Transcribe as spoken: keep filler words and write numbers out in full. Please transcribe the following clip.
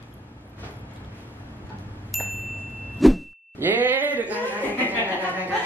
Yeah, được ăn, ăn, ăn, ăn, ăn, ăn.